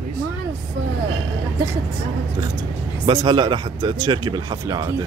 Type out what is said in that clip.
ما اعرف، دخت. دخت. بس هلا رح تشاركي بالحفله عادي.